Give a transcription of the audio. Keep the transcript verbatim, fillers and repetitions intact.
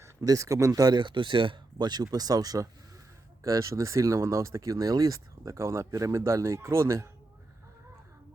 Десь в коментарях хтось, я бачив, писав, що каже, що не сильно вона, ось такий в неї лист, така вона пірамідальної крони.